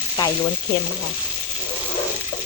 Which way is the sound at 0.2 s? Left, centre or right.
Centre.